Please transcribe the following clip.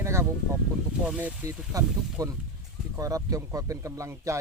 นะครับผมขอบคุณพ่อแม่พี่ทุกท่านทุกคนที่คอยรับชมคอยเป็นกำลังใจ